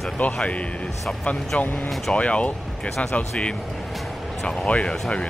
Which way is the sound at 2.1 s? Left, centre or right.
Left.